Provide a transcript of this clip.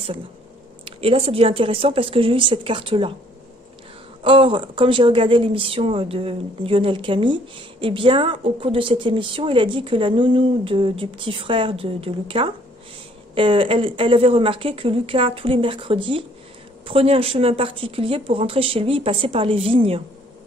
Et là, ça devient intéressant parce que j'ai eu cette carte-là. Or, comme j'ai regardé l'émission de Lionel Camy, eh bien, au cours de cette émission, il a dit que la nounou du petit frère de Lucas, elle avait remarqué que Lucas, tous les mercredis, prenait un chemin particulier pour rentrer chez lui, il passait par les vignes.